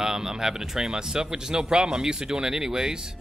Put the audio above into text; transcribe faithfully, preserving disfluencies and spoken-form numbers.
Um, I'm having to train myself, which is no problem. I'm used to doing that anyways.